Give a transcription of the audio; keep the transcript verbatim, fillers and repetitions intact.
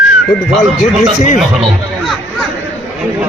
Good ball, good receive. হলো।